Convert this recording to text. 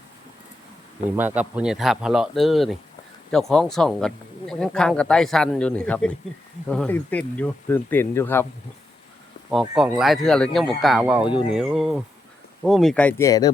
นี่มากับพญาทาพะเลาะเด้อนี่ เจ้าของช่องก็ยังค้างกระไตสั้นอยู่นี่ครับนี่ ตื่นเต้นอยู่ ตื่นเต้นอยู่ครับ ออกกล้องหลายเทื่อเลยยังบ่กล้าเว้าอยู่นี่โอ้โอ้มีไก่แจ้เด้อ